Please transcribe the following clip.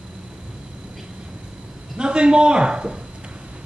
Nothing more.